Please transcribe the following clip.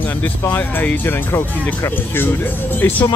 And despite age and encroaching decrepitude, he somehow